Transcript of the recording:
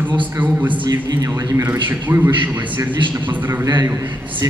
Свердловской области Евгения Владимировича Куйвашева сердечно поздравляю всех.